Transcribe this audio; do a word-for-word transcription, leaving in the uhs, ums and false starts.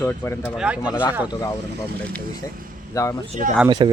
शेवटपर्यंत बघा, तुम्हाला दाखवतो गावरान कोंबड्यांचा विषय. जावा मस्त, आम्ही सगळे.